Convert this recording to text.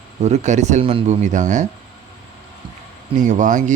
ஒரு கரிசல் மண் பூமி தாங்க. நீங்கள் வாங்கி